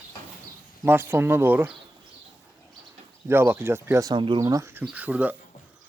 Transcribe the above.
Mart sonuna doğru bir daha bakacağız piyasanın durumuna. Çünkü şurada.